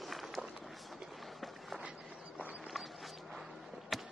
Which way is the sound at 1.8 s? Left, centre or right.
Right.